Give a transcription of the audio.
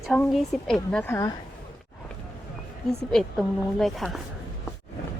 ช่อง 21 นะคะ 21 ตรงนู้นเลยค่ะ